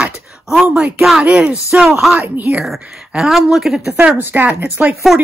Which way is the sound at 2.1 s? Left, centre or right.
Right.